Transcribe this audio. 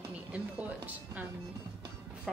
Any input from